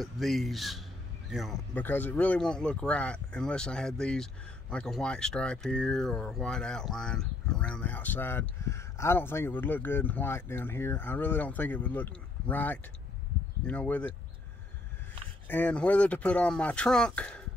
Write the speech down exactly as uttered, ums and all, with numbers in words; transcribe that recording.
These, you know, because it really won't look right unless I had these like a white stripe here or a white outline around the outside. I don't think it would look good in white down here. I really don't think it would look right, you know, with it. And whether to put on my trunk.